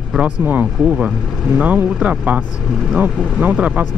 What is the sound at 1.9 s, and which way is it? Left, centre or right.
Speech, centre.